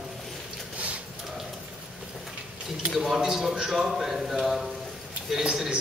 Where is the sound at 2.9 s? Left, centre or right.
Centre.